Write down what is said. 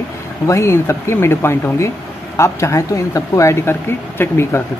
वही इन सबके mid point होंगे। आप चाहें तो इन सबको ऐड करके चेक भी कर सकते।